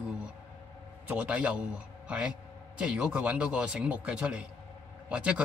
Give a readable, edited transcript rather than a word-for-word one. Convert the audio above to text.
喎，坐底有喎，係咪？即係如果佢揾到個醒目嘅出嚟，或者佢。